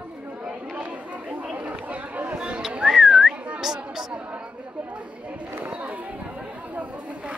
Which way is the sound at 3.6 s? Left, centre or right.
Centre.